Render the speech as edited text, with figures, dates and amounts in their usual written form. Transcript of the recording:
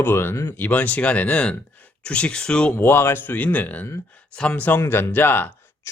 여러분, 이번 시간에는 주식수 모아갈 수 있는 삼성전자.